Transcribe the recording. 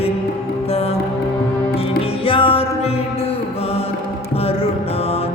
இனி யார் விடுவார் அருணா.